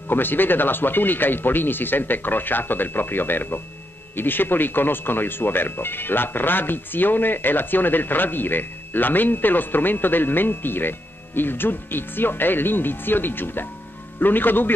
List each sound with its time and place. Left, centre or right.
0.1 s a man's voice: left